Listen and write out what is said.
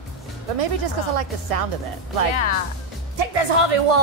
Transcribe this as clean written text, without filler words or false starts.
But maybe just because I like the sound of it. Like, take this Harvey Wall.